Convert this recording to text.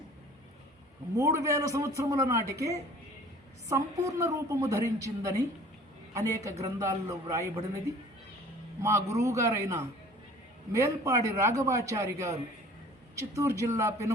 3000 సంవత్సరముల నాటికే సంపూర్ణ రూపము ధరించిందని అనేక గ్రంథాల్లో వ్రాయబడినది. మా గురువుగారైన మేల్పాడి రాఘవాచారి గారు చిత్తూరు జిల్లా పెను